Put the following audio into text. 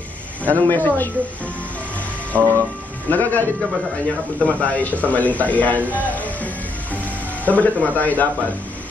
Anong message? Good. Oo. Nagagalit ka ba sa kanya kapag tumatay siya sa maling taihan? Saan ba siya tumatay dapat?